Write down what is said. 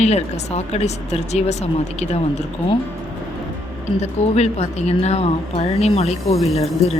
இருக்க சாக்கடை சித்தர் ஜீவசமாதிக்கு தான் வந்திருக்கோம். இந்த கோவில் பார்த்திங்கன்னா பழனி மலை கோவிலேருந்து